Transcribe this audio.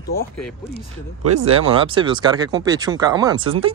Torque, é por isso, entendeu? Pois é, mano. Olha pra você ver, os caras querem competir um carro. Mano, vocês não tem